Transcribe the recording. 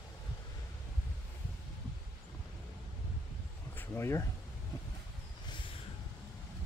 Look familiar?